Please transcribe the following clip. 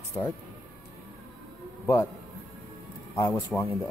Start. But I was wrong in the